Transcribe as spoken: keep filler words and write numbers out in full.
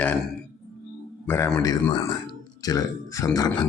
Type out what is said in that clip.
ഞാൻ വരാൻ വേണ്ടിയിരുന്നതാണ്. ചില സന്ദർഭങ്ങൾ.